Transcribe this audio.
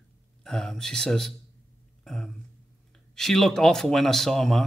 She says, she looked awful when I saw her.